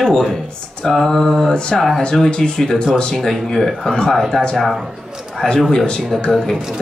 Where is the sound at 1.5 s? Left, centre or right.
Left.